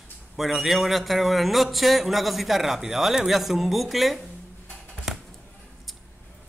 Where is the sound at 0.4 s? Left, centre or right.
Centre.